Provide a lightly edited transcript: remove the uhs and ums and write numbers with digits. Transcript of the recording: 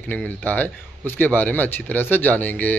देखने को मिलता है उसके बारे में अच्छी तरह से जानेंगे।